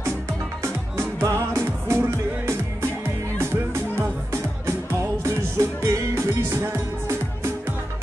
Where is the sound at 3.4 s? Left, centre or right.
Right.